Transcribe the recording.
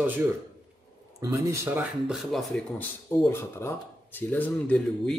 À jour ومانيش راح ندخل la fréquence أول خطره، c'est لازم ندير له oui.